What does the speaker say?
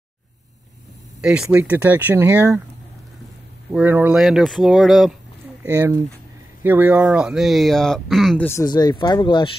Ace Leak Detection here. We're in Orlando, Florida, and here we are on a, this is a fiberglass